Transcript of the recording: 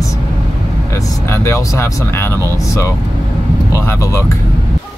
And they also have some animals, so we'll have a look.